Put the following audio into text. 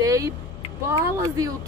Bolas de